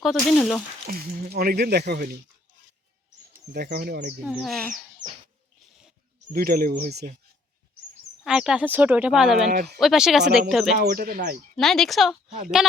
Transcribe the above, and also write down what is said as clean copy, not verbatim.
কতদিন হলো? অনেকদিন দেখা হয়নি, দেখা হয়নি অনেকদিন। হ্যাঁ। দুইটা লেবু হয়েছে। আর একটা আছে ছোট, ওইটা পাওয়া যাবে না। ওই পাশে গাছে দেখতে হবে। না, ওইটাতে নাই। নাই দেখছো? হ্যাঁ। কেন?